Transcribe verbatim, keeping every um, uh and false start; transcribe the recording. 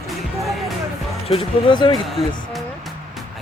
Çocukluğunuza mı gittiniz? Evet.